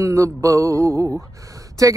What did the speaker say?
The bow. Take